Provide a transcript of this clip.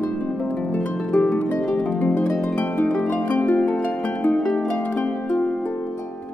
(no speech)